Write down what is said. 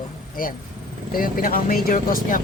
Ayan. Ito yung pinaka major cause niya.